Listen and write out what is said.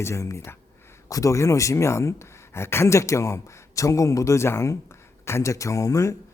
예정입니다. 구독해 놓으시면 간접 경험, 전국 무도장 간접 경험을